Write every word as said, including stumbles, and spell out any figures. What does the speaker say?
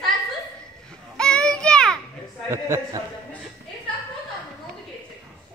Sen sus. Öleceğim. Ev sahibi nerede çalacakmış? Etraf Ozan'ın oğlu gelecekmiş.